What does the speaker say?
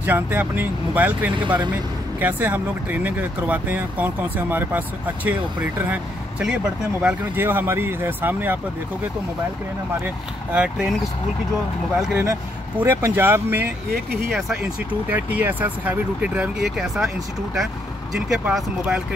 जानते हैं अपनी मोबाइल क्रेन के बारे में, कैसे हम लोग ट्रेनिंग करवाते हैं, कौन कौन से हमारे पास अच्छे ऑपरेटर हैं। चलिए बढ़ते हैं मोबाइल क्रेन। ये हमारी सामने आप देखोगे तो मोबाइल क्रेन हमारे ट्रेनिंग स्कूल की जो मोबाइल क्रेन है, पूरे पंजाब में एक ही ऐसा इंस्टीट्यूट है, TSS heavy duty driving एक ऐसा इंस्टीट्यूट है जिनके पास मोबाइल क्रेन।